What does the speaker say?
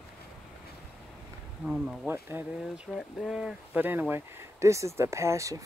I don't know what that is right there. But anyway, this is the passion